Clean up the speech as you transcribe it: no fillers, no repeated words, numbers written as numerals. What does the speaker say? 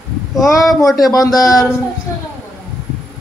ओ मोटे बंदर।